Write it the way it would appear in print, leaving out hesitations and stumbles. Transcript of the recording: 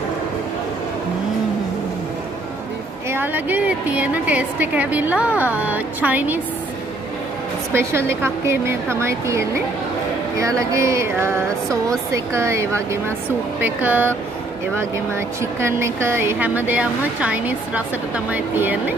එයාලගේ තියෙන ටේස්ට් එක ඇවිල්ලා චයිනීස් ස්පෙෂල් එකක් එහෙම තමයි තියෙන්නේ. එයාලගේ සෝස් එක, ඒ වගේම සුප් එක, ඒ වගේම චිකන් එක, ඒ හැම දෙයක්ම චයිනීස් රසට තමයි තියෙන්නේ.